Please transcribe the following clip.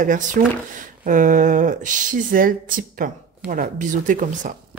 La version chisel tip. Voilà, biseauté comme ça.